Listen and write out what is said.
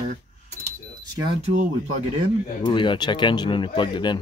Scan tool, we plug it in. Ooh, we got a check engine when we plugged it in.